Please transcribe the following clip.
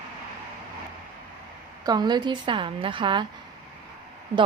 กองเลือกที่ 3 นะคะ